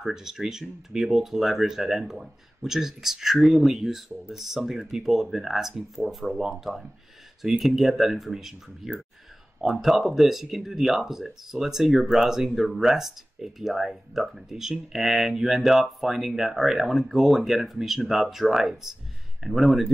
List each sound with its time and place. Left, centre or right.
0.0 s speech: centre